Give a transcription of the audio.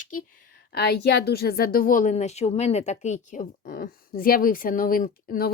Я дуже задоволена, що в мене такий з'явився новий.